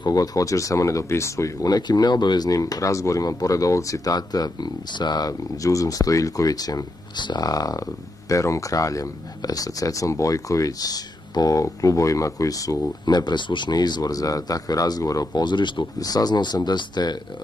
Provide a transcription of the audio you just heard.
Kogod hoćeš, samo ne dopisuj. U nekim neobaveznim razgovorima, pored ovog citata, sa Đuzom Stojiljkovićem, sa Perom Kraljem, sa Cecom Bojković, po klubovima koji su nepresušni izvor za takve razgovore o pozorištu, saznao sam da ste